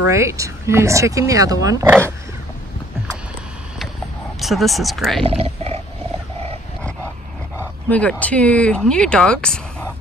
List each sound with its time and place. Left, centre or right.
0.1 s speech: centre
4.4 s speech: centre
5.2 s wild animals: right
7.9 s speech: centre